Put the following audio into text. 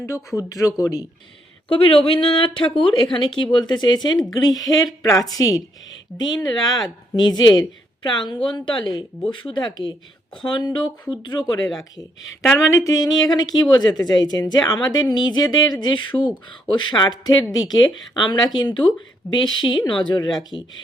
ক্ষুদ্র করি। কবি রবীন্দ্রনাথ ঠাকুর এখানে কি বলতে চেয়েছেন? গৃহের প্রাচীর দিন রাত নিজের প্রাঙ্গণতলে বসুধাকে খণ্ড ক্ষুদ্র করে রাখে। তার মানে তিনি এখানে কি বোঝাতে চাইছেন যে আমাদের নিজেদের যে সুখ ও স্বার্থের দিকে আমরা কিন্তু বেশি নজর রাখি।